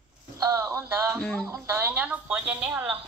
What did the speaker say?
Ua ntawd, ua ntawd nyob hnub puav ces neb ho los.